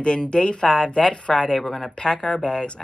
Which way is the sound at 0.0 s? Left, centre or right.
Left.